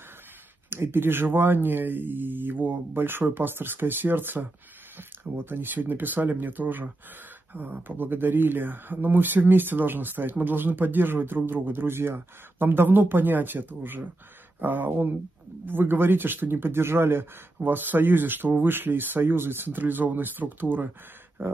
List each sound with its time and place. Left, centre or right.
0.7 s speech: right